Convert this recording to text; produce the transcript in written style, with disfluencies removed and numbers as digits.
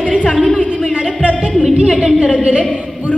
तरी चांगली माहिती मिळणार आहे. प्रत्येक मीटिंग अटेंड करत गेले. गुरु.